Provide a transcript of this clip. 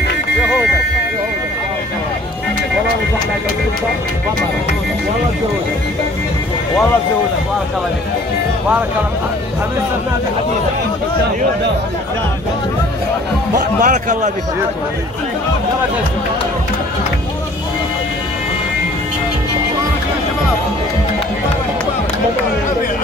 جهودك والله رجعنا بطل، والله بجهودك، والله بجهودك، بارك الله فيك، بارك الله فيك. أمير صرنا حديث، بارك الله فيك.